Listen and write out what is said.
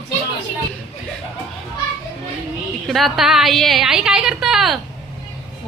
इकडं आता आई आहे. आई काय करत?